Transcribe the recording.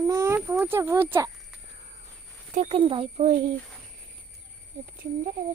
അമ്മേ, പൂച്ച പൂച്ച. ഇതൊക്കെ എന്തായി പോയി?